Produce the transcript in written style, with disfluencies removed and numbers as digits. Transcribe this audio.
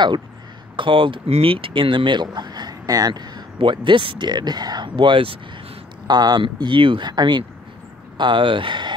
Out called Meet in the Middle. And what this did was,